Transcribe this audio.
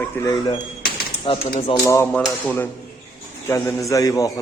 Dileğiyle. Hepiniz Allah'a emanet olun. Kendinize iyi bakın.